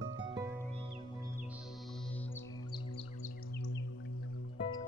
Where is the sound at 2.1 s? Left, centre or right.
Centre.